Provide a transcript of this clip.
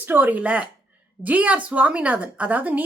ஸ்டோரியில GR Swaminathan, அதாவது